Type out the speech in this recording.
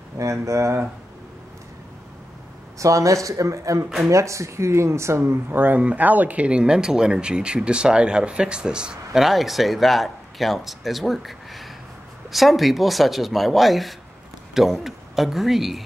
And so I'm executing some, or I'm allocating mental energy to decide how to fix this. And I say that counts as work. Some people, such as my wife, don't agree.